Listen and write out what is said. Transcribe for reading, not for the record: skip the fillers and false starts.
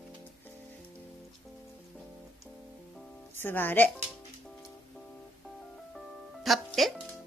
座れ。立って。